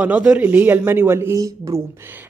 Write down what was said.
Another اللي هي ال manual إيه؟ Broom.